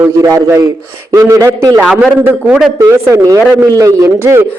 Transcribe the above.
போகிறார்கள். என்னிடத்தில் அமர்ந்து கூட பேச நேரமில்லை என்று.